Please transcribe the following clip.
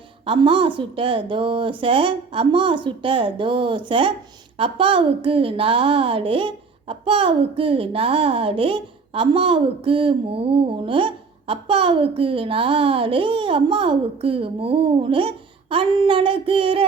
அம்மா சுட்ட தோசை, அம்மா சுட்ட தோசை, அப்பாவுக்கு 4, அப்பாவுக்கு 4, அம்மாவுக்கு 3, அப்பாவுக்கு 4, அம்மாவுக்கு 3, அண்ணனுக்கு.